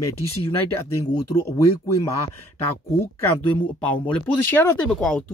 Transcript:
DC United အသင်းကိုသူတို့အဝေးကွင်းမှာဒါဂိုးကန်သွင်းမှုအပေါင်ပေါ့လေ။ Position ကတော့သိပ်မကွာဘူး။